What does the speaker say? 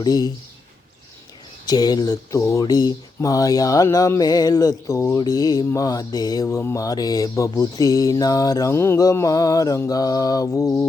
ચેલ તોડી, માયાના મેલ તોડી, મહાદેવ મારે ભભૂતિના રંગમાં રંગાવું.